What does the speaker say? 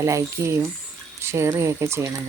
Like ചെയ്യും, share ചെയ്യുകയൊക്കെ ചെയ്യണം.